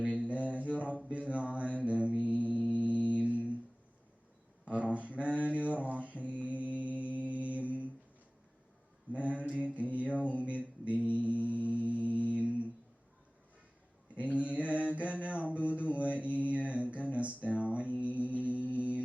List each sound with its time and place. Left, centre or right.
0.0 s mantra: right
4.6 s mantra: right
9.1 s mantra: right
14.2 s mantra: right